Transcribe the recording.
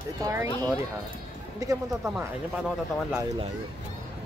Sorry. Sorry ha. Hindi ka man tatamaan. Yung paano ko tatamaan layo-layo.